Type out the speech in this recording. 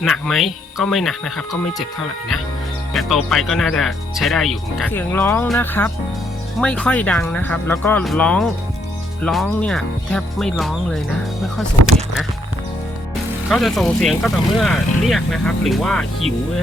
หนักไหมก็ไม่หนักนะครับ ก็ไม่เจ็บเท่าไหร่นะ แต่โตไปก็น่าจะใช้ได้อยู่เหมือนกัน เสียงร้องนะครับ ไม่ค่อยดังนะครับ แล้วก็ร้องเนี่ยแทบไม่ร้องเลยนะ ไม่ค่อยส่งเสียงนะ เขาจะส่งเสียงก็ต่อเมื่อเรียกนะครับ หรือว่าหิว